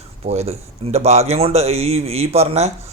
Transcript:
പോയത്. എന്റെ ഭാഗ്യം കൊണ്ട് ഈ പറഞ്ഞ